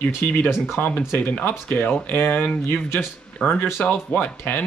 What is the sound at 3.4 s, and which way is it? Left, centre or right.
Speech, centre.